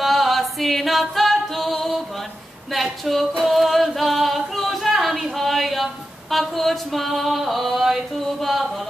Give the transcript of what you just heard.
A szénatartóban megcsókollak, rózsámi hajja, a kocsma ajtóba.